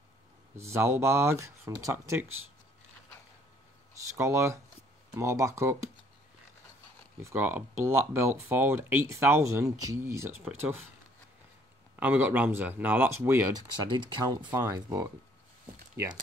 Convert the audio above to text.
Zalbaag from Tactics. Scholar, more backup. We've got a black belt forward, 8,000. Jeez, that's pretty tough. And we've got Ramza. Now that's weird, because I did count 5, but yeah.